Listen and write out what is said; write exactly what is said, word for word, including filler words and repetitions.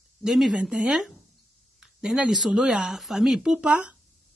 deux mille vingt et un, naye na lisolo ya famille Ipupa.